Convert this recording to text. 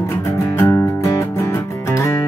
(no speech)